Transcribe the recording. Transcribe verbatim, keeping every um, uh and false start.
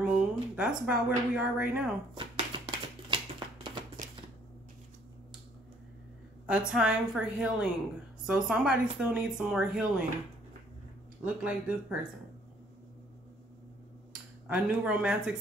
Moon. That's about where we are right now. A time for healing. So somebody still needs some more healing. Look like this person. A new romantic